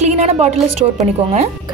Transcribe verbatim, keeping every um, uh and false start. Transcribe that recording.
க்ளீனான பாட்டிலில் ஸ்டோர் பண்ணிக்கோங்க.